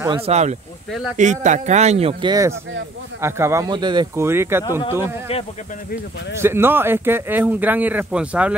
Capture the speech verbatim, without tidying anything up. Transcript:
Responsable. Y tacaño que es. Acabamos de descubrir que Tuntún. ¿Por qué? Porque es beneficio para él. No, es que es un gran irresponsable.